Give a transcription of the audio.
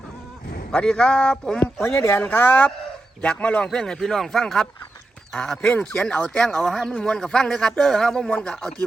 สวัสดีครับ ผมพ่อใหญ่แดนครับ อยากมาลองเพลงให้พี่น้องฟังครับ เพลงเขียนเอาแต่งเอาฮะมันมวนกับฟังเลยครับเด้อฮะบ่มวนกับเอาที